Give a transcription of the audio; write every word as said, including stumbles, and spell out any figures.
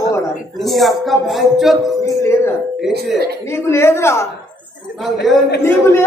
నీ అక్క బ్యాంచ్. నీకు లేదురా. ఏంటి? నీకు లేదురా. నాకు లేదంటే. నీకు.